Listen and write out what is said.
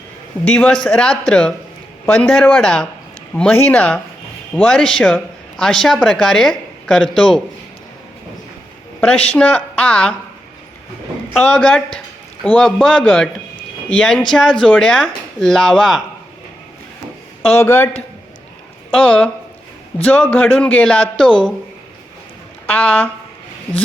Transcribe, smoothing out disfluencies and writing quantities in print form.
दिवस रात्र, पंधरवडा, महिना, वर्ष अशा प्रकारे करतो. प्रश्न आ, अ गट व ब गट यांच्या जोड्या लावा. अ गट, अ जो घडून गेला तो, आ.